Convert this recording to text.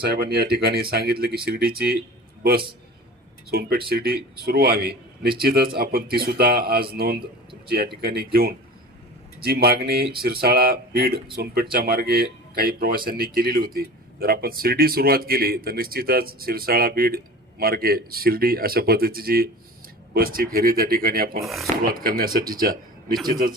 साहेबांनी या ठिकाणी सांगितलं की शिर्डीची बस सोनपेठ शिर्डी सुरू व्हावी. निश्चितच आपण ती सुद्धा आज नोंद तुमची या ठिकाणी घेऊन जी मागणी शिरसाळा बीड सोनपेठच्या मार्गे काही प्रवाशांनी केलेली होती, जर आपण शिर्डी सुरुवात केली तर निश्चितच शिरसाळा बीड मार्गे शिर्डी अशा पद्धतीची बसची फेरी त्या ठिकाणी आपण सुरुवात करण्यासाठीच्या निश्चितच.